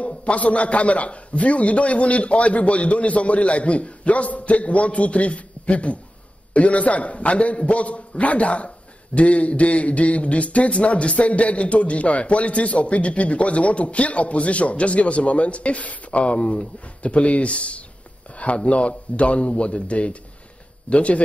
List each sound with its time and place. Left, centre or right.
0.2 s a man's voice: left